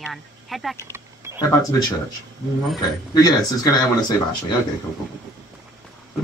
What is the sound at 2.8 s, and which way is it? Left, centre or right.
Speech, centre.